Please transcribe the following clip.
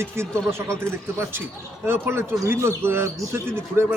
কিন্তু আমরা সকাল থেকে দেখতে পাচ্ছি। ফলে বিভিন্ন বুথে তিনি ঘুরে।